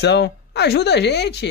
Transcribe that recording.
Ajuda a gente!